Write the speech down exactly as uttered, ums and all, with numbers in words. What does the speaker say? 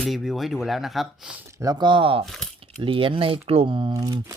รีวิวให้ดูแล้วนะครับ แล้วก็ เหรียญในกลุ่ม